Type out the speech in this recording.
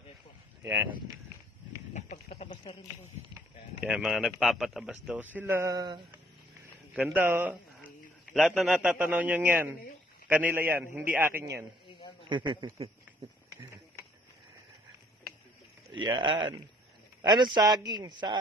Yan. Nagpagpatabas na rin ako. Yan, mga nagpapatabas daw sila. Ganda oh. Lahat na natatanaw nyo yan, kanila yan, hindi akin yan. Yan. Ano saging?